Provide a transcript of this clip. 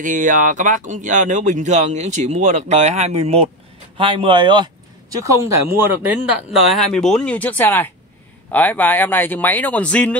Thì các bác cũng nếu bình thường thì cũng chỉ mua được đời 211, 210 thôi, chứ không thể mua được đến đời 214 như chiếc xe này. Đấy, và em này thì máy nó còn zin nữa.